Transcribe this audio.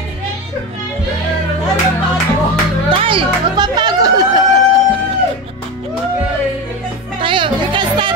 Tay, mapapagod. Tayo, you can stand.